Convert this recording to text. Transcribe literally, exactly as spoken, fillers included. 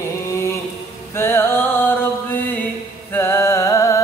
فيا ربي.